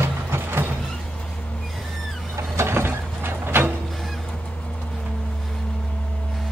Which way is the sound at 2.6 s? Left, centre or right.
Right.